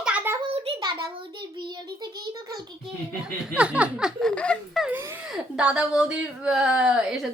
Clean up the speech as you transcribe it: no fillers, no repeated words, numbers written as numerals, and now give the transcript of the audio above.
দাদা বৌদির বিরিয়ানি থেকেই তো কালকে খেয়ে এলাম। দাদা বৌদির এসে।